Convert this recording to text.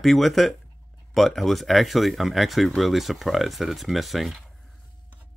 With it, but I'm actually really surprised that it's missing.